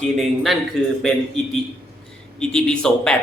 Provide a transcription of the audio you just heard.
ทีหนึ่งนั่นคือเป็นอิติปิโส